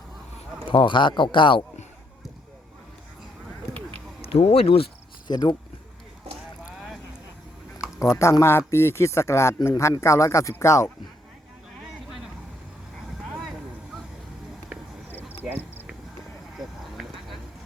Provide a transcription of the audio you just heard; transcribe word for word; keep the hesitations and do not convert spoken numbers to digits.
พ่อค้าเก้าเก้า ดูดูเสียดุก ก่อตั้งมาปีคริสต์ศักราช หนึ่งพันเก้าร้อยเก้าสิบเก้า เขียน